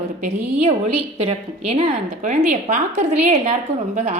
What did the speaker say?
ஒரு பெரிய ஒளி பிறக்கும். ஏன்னா அந்த குழந்தைய பார்க்கறதுலையே எல்லாருக்கும் ரொம்ப